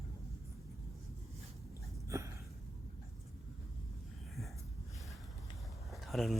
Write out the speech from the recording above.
다른.